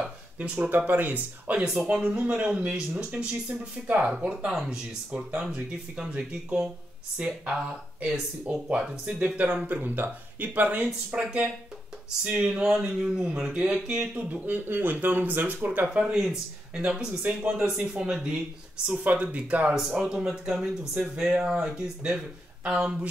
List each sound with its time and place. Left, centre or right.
0.6 s speech: right
1.6 s speech: centre
3.8 s speech: right
11.1 s speech: centre
15.9 s speech: centre
19.7 s speech: centre
22.6 s speech: centre